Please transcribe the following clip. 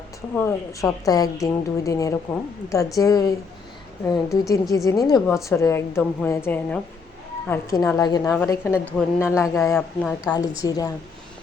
তো সপ্তাহে একদিন দুই দিন এরকম। তা যে 2-3 কেজি নিলে বছরে একদম হয়ে যায় না, আর কিনা লাগে না। আবার এখানে ধনিয়া লাগায় আপনার কালিজিরা।